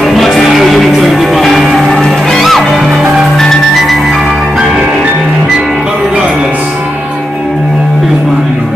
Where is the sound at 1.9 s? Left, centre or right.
Centre.